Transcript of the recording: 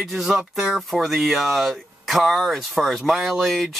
Is up there for the car as far as mileage.